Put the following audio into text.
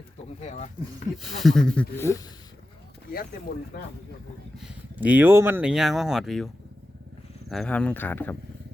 ตรงแท้วะ เกียบแต่หมุนน้ำ ดีอยู่มันไอ้ย่างมาหอดอยู่ สายพานมันขาดครับ